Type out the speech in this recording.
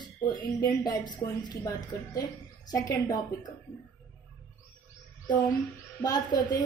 और Indian types coins की बात करते हैं, सेकेंड टॉपिक अपना। तो हम बात करते हैं।